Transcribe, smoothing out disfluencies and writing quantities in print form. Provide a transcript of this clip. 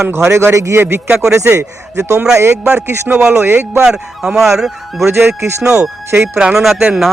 ঘরে ঘরে গিয়ে ভিক্ষা করেছে যে তোমরা একবার কৃষ্ণ বলো, একবার আমার ব্রজের কৃষ্ণ সেই প্রাণনাথের নাম।